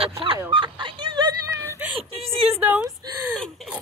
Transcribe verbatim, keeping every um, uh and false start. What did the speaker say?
Child. Do you see his nose?